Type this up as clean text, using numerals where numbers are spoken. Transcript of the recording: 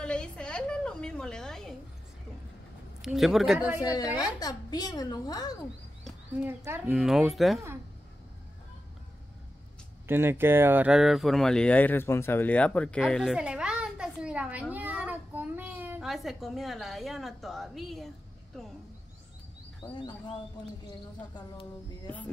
Le dice, él es lo mismo le da. Y sí, porque cuando se levanta bien enojado. Ni el carro. No, usted tiene que agarrar formalidad y responsabilidad porque ahorita se levanta, se va a bañar, a comer. Ay, se comida la Dayana todavía. Tú. Pues enojado pone que no saca los videos.